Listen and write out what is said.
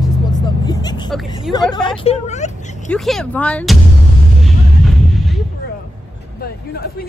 Just walk slowly. Okay, you run fast. I can't run. You can't run. For real. But you know, if we